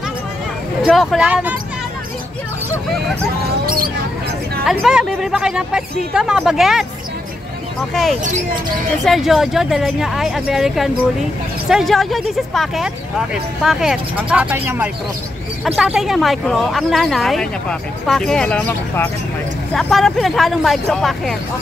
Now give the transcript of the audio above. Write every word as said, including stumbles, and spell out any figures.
Joke lang. Ano ba yan? Bibili ba kayo ng pets dito, mga bagets? Okay. Si Sir Jojo, dala niya ay American Bully. Sir Jojo, this is pocket? Pocket? Pocket. Ang tatay niya micro. Ang tatay niya micro, ang nanay? Tatay niya pocket. Pocket. Hindi ko malaman kung pocket o micro. Sa, parang pinaghalong micro pocket.